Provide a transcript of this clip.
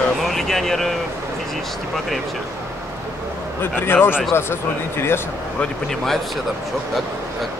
Ну, легионеры физически покрепче. Ну и тренировочный процесс вроде интересен, вроде понимают все там, что, как.